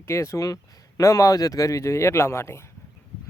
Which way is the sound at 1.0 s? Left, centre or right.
Left.